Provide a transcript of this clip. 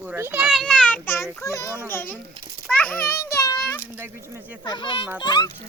Uğraşması gerekiyor. Onun için bizim de gücümüz yeterli olmadığı için.